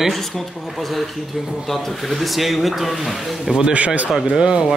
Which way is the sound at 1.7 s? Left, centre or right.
Centre.